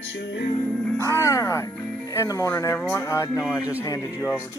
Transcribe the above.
All right. In the morning, everyone. I know I just handed you over.